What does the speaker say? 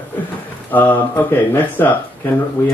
Okay, next up, can we